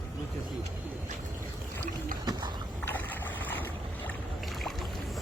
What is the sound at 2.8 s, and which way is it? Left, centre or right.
Boat, left.